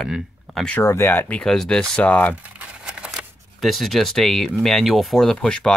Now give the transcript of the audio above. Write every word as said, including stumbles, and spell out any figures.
I'm sure of that because this, uh, this is just a manual for the push button.